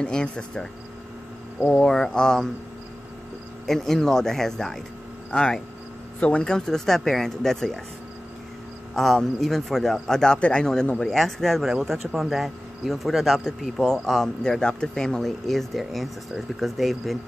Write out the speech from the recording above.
Ancestor or an in-law that has died. Alright, so when it comes to the stepparent, that's a yes. Even for the adopted, I know that nobody asked that, but I will touch upon that. Even for the adopted people, their adopted family is their ancestors because they've been